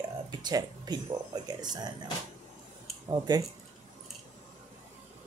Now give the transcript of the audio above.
Protect people, I guess. I don't know. Okay.